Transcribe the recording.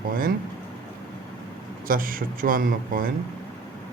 Point, 454 point.